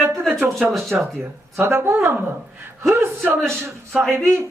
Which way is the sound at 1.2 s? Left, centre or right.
Right.